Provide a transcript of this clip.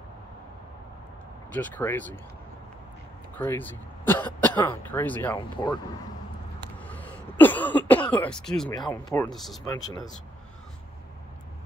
Just crazy. Crazy. Crazy how important. Excuse me, how important the suspension is.